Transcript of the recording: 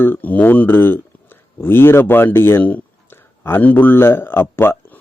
3. வீரபாண்டியன் அன்புள்ள அப்பா.